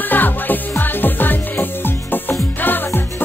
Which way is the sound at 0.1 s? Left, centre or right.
Left.